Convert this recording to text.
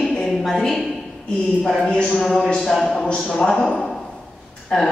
En Madrid, y para mí es un honor estar a vuestro lado.